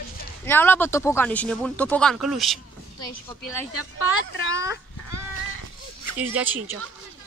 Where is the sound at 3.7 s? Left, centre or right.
Left.